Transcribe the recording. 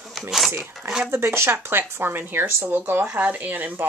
Let me see. I have the Big Shot platform in here, so we'll go ahead and emboss.